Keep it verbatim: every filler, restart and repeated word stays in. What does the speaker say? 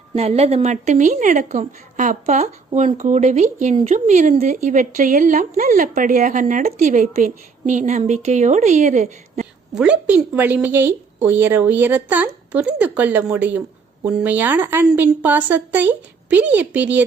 நல்லது மட்டுமே நடக்கும். அப்பா உன் கூடவே என்றும் இருந்து இவற்றையெல்லாம் நல்லபடியாக நடத்தி வைப்பேன். நீ நம்பிக்கையோடு இரு. உழைப்பின் வலிமையை உயர உயரத்தான் புரிந்து கொள்ள முடியும். உண்மையான அன்பின் பாசத்தை பிரிய பிரிய.